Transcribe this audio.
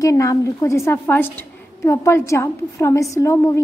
के नाम लिखो, जैसा first people jump from a slow moving।